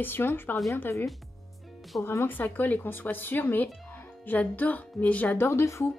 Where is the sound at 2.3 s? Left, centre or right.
Left.